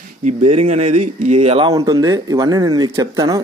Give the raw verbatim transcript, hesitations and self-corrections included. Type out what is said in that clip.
ఈ బేరింగ్ అనేది ఎలా ఉంటుంది, ఇవన్నీ నేను మీకు చెప్తాను.